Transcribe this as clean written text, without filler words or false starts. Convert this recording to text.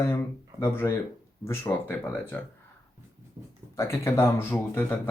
Zdaniem dobrze wyszło w tej palecie. Tak jak ja dałem żółty, tak.